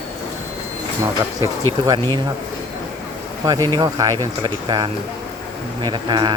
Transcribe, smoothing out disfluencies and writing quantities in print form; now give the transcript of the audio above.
เหมาะกับเศรษฐกิจทุกวันนี้นะครับ เพราะว่าที่นี่เขาขายเป็นสวัสดิการ ในราคา